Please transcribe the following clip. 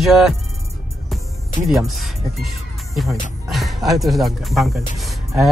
Williams jakiś, nie pamiętam, ale też Dunkel.